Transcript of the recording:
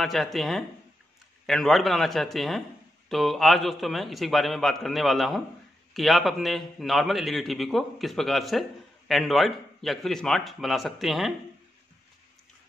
चाहते हैं, एंड्रॉयड बनाना चाहते हैं, तो आज दोस्तों मैं इसी के बारे में बात करने वाला हूं कि आप अपने normal LED TV को किस प्रकार से एंड्रॉयड या फिर स्मार्ट बना सकते हैं।